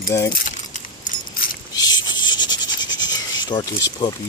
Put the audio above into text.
Back. Start this puppy.